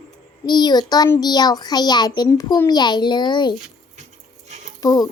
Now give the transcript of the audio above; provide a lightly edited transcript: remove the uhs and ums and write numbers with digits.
มีอยู่ต้นเดียวขยายเป็นพุ่มใหญ่เลย ปลูก